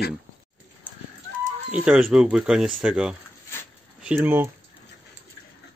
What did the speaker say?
I to już byłby koniec tego filmu.